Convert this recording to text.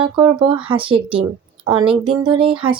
করব হাঁসের ডিম। অনেক দিন ধরেই হাঁস।